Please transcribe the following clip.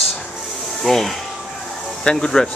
Boom. 10 good reps.